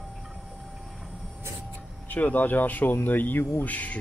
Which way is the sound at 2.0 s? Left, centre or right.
Left.